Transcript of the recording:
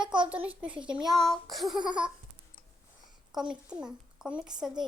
Olduğunu hiçbir fikrim yok. Komik değil mi? Komikse değil.